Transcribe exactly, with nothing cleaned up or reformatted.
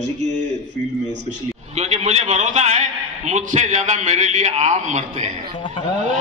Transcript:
के फील्ड में स्पेशली। क्योंकि मुझे भरोसा है मुझसे ज्यादा मेरे लिए आप मरते हैं।